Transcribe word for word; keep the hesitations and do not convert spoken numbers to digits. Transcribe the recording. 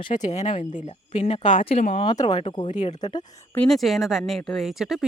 പക്ഷേ ചേന വെന്തില്ല. പിന്നെ കാച്ചിൽ മാത്രമായിട്ട് കോരിയെടുത്തിട്ട് പിന്നെ ചേന തന്നെ ഇട്ട് വേവിച്ചിട്ട്.